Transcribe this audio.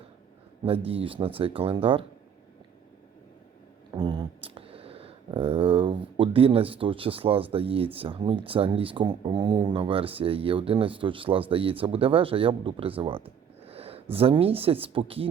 Надіюсь на цей календар. 11 числа, здається, ну, це англійськомовна версія є, 11 числа, здається, буде вежа, я буду призивати. За місяць спокійно.